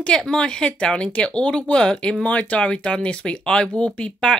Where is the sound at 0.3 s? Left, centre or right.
Centre.